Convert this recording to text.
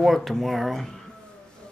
Work tomorrow.